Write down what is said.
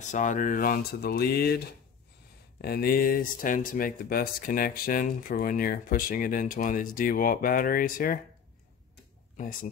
Soldered it onto the lead, and these tend to make the best connection for when you're pushing it into one of these DeWalt batteries here. Nice and